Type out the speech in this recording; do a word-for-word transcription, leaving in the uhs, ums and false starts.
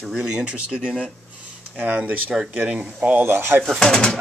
Are really interested in it, and they start getting all the high performance.